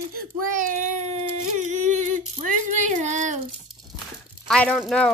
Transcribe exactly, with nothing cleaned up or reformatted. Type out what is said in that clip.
Where, where's my house? I don't know.